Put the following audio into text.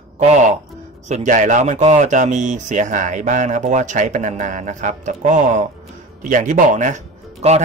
ก็ส่วนใหญ่แล้วมันก็จะมีเสียหายบ้างนะครับเพราะว่าใช้ไปนานๆนะครับแต่ก็ อย่างที่บอกนะก็